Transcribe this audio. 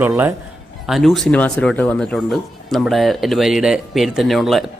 ഉള്ള അനു സിനിമാസിലോട്ട് വന്നിട്ടുണ്ട്. നമ്മുടെ എന്റെ ഭാര്യയുടെ പേരിൽ തന്നെയുള്ള.